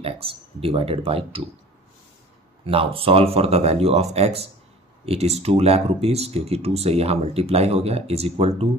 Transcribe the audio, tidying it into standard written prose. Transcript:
X divided by 2. Now solve for the value of x. It is 2 lakh rupees, क्योंकि 2 से यहाँ multiply हो गया, is equal to.